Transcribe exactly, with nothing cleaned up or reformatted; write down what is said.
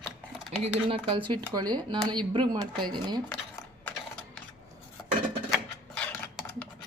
ಈಗ ಇದನ್ನು ಕಲಸಿಟ್ಕೊಳ್ಳಿ. ನಾನು ಇಬ್ರಿಗೆ ಮಾಡ್ತಾಯಿದ್ದೀನಿ.